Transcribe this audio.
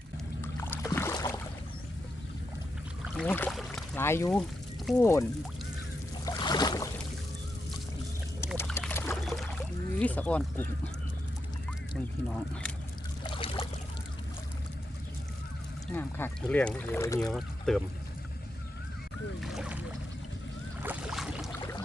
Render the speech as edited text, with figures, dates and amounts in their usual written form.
โอ้ หลายอยู่ พู้น อุ้ย สะออนกุ้ง เบิ่งพี่น้อง งามคัก เลี้ยง เดี๋ยวเอาเหยื่อมาเติม